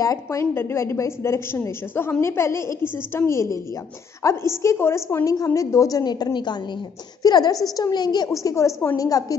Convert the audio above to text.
That point divided by direction ratio. तो हमने पहले एक ही सिस्टम ये ले लिया, अब इसके कोरस्पॉन्डिंग हमने दो जनरेटर निकालने हैं, फिर अदर सिस्टम लेंगे, उसके कोरस्पॉन्डिंग आपके।